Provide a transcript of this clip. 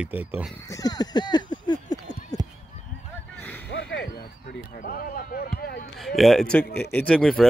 That though. Yeah, it's pretty hard to. Yeah, it took me forever.